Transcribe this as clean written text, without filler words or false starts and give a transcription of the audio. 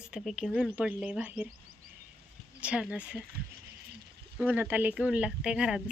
मस्तपैकी ऊन पडलंय बाहेर छान असं. उन्हात आले की ऊन लागतंय घरात.